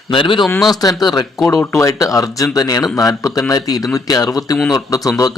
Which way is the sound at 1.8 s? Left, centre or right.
Left.